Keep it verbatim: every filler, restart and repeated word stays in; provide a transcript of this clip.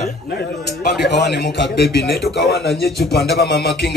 Bambi kawane muka baby, naye tokawaana nnyo eccupa, ndaba Mama King.